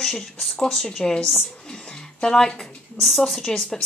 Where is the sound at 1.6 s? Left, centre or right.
Centre.